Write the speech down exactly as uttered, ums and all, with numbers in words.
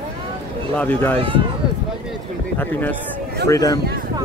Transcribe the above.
Love you guys. Happiness, freedom.